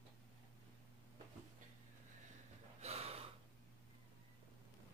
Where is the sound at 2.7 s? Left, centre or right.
Right.